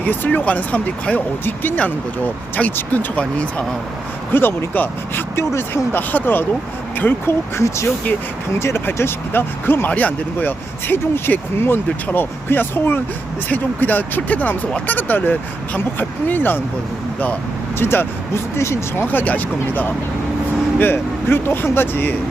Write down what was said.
이게 쓰려고 하는 사람들이 과연 어디 있겠냐는 거죠. 자기 집 근처가 아닌 이상. 그러다 보니까 학교를 세운다 하더라도 결코 그 지역의 경제를 발전시키다, 그건 말이 안 되는 거예요. 세종시의 공무원들처럼 그냥 서울 세종 그냥 출퇴근하면서 왔다 갔다를 반복할 뿐이라는 겁니다. 진짜 무슨 뜻인지 정확하게 아실 겁니다. 예. 그리고 또 한 가지.